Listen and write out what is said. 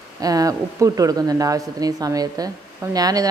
ഉപ്പ് ഇട്ട് കൊടുക്കുന്നുണ്ട് ആവശ്യത്തിന് ഈ സമയത്ത്. അപ്പം ഞാനിത്.